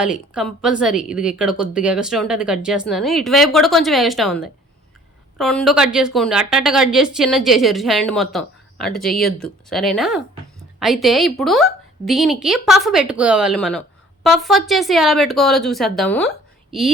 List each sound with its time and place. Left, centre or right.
0.0 s a woman's voice: centre